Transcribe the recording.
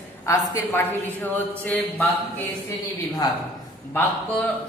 আজকের পাঠের বিষয় হচ্ছে বাক্যের শ্রেণী বিভাগ। বাক্য।